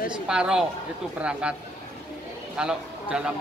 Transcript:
Separuh itu berangkat. Kalau dalam.